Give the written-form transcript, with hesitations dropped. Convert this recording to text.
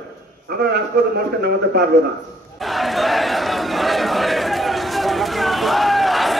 আমরা রাজপথে মানুষকে নামাতে পারবো না।